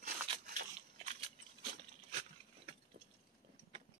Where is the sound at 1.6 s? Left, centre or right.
Right.